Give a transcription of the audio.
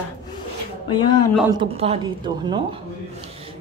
Ayan, mauntog pa dito, no?